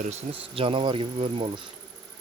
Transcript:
Verirsiniz. Canavar gibi bölme olur.